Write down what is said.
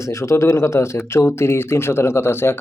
17 দুগুণ কত আছে? 34, 3 17 কত আছে?